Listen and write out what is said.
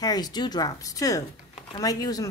Carries dewdrops too. I might use them.